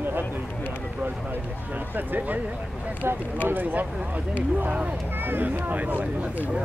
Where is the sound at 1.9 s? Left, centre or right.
Right.